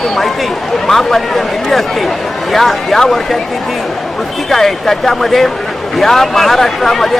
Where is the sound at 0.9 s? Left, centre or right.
Centre.